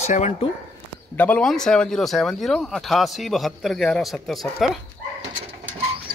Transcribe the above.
72117070, 8872117070।